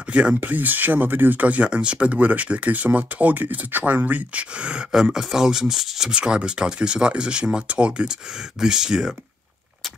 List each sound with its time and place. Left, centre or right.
0.1 s speech: centre
0.4 s speech: right; by 9.1 s centre